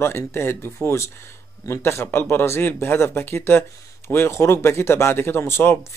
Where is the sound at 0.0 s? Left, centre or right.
Left.